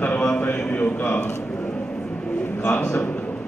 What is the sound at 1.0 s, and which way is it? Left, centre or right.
Speech, left.